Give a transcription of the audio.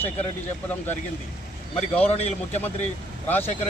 రాజశేఖర రెడ్డి చెప్పడం జరిగింది. మరి గౌరవనీయులు ముఖ్యమంత్రి రాజశేఖర